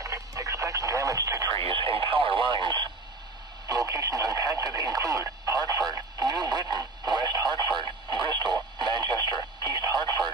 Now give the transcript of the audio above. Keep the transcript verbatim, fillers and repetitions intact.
Expect damage to trees and power lines. Locations impacted include Hartford, New Britain, West Hartford, Bristol, Manchester, East Hartford.